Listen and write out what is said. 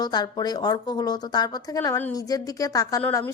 তারপরে অর্ক হলো, তো তারপর থেকে না আমার নিজের দিকে তাকানোর আমি